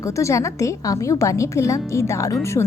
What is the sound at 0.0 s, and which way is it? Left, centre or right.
A woman's voice, left.